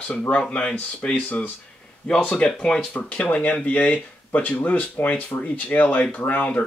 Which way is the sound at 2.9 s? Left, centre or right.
Left.